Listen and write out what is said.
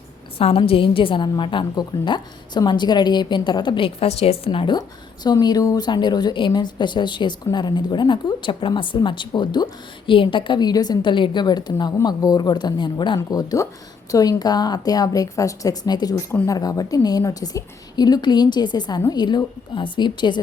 స్నానం చేయించేసాను అనమాట అనుకోకుండా. సో మంచిగా రెడీ అయిపోయిన తర్వాత బ్రేక్ఫాస్ట్ చేస్తున్నాడు. సో మీరు సండే రోజు ఏమేమి స్పెషల్స్ చేసుకున్నారనేది కూడా నాకు చెప్పడం అస్సలు మర్చిపోవద్దు. ఏంటక్క వీడియోస్ ఇంత లేట్గా పెడుతున్నావు, మాకు బోర్ కొడుతుంది అని కూడా అనుకోవద్దు. సో ఇంకా అత్తయ్య బ్రేక్ఫాస్ట్ సెక్షన్ అయితే చూసుకుంటున్నారు కాబట్టి నేను వచ్చేసి ఇల్లు క్లీన్ చేసేసాను, ఇల్లు స్వీప్ చేసేసాను.